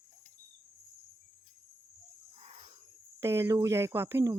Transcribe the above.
แต่รูใหญ่กว่าพี่หนุ่ม